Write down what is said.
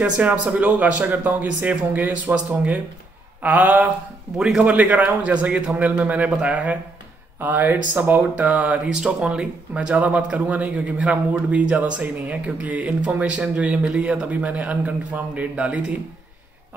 कैसे हैं आप सभी लोग? आशा करता हूं कि सेफ होंगे, स्वस्थ होंगे। बुरी खबर लेकर आया हूं, जैसा कि थंबनेल में मैंने बताया है। It's about restock only. मैं ज़्यादा बात करूंगा नहीं क्योंकि मेरा मूड भी ज़्यादा सही नहीं है, क्योंकि इन्फॉर्मेशन जो ये मिली है तभी मैंने अनकन्फर्म डेट डाली थी।